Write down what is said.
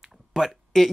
But it